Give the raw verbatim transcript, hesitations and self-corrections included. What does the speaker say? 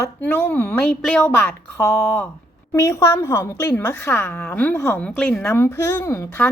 สนุ่มไม่เปรี้ยวบาดคอ มีความหอมกลิ่นมะขาม หอมกลิ่นน้ำผึ้งทาน